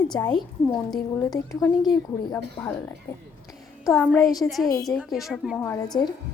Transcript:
যাই মন্দিরগুলোতে একটুখানি গিয়ে ঘুরি, ভালো লাগবে। তো আমরা এসেছি এই যে কেশব মহারাজের।